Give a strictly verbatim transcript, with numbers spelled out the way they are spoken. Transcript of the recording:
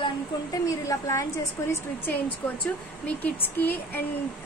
అనుకుంటే మీరు ఇలా ప్లాన్ చేసుకొని స్టిచ్ చేయించుకోవచ్చు మీ కిడ్స్కి అండ్.